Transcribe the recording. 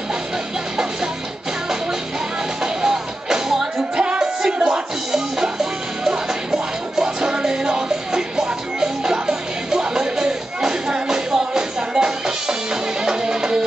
Want to pass it on. Turn it on. You can live on. It's.